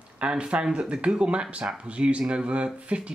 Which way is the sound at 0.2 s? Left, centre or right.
Right.